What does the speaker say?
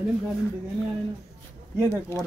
जालिम देने आए ना। ये देखो।